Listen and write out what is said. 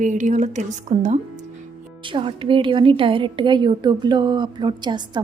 వీడియోలో తెలుసుకుందాం. షార్ట్ వీడియోని డైరెక్ట్గా యూట్యూబ్లో అప్లోడ్ చేస్తాం.